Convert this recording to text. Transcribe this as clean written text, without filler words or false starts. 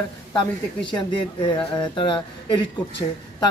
Tamil technician দিয়ে তারা edit করছে।